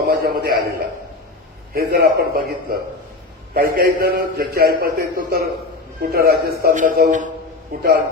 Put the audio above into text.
समाजामध्ये आलेला आहे. हे जर आपण बघितलं, काही काही जण ज्याची ऐपत आहे तो तर कुठं राजस्थानला जाऊन, कुठं.